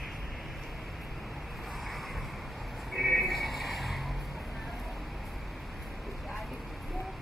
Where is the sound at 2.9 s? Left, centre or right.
Centre.